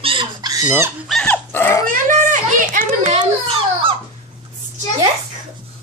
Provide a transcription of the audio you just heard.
No. Are we allowed to eat M&M's? Yes.